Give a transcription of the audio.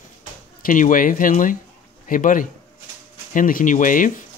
Can you wave, Henley? Hey, buddy. Henley, can you wave?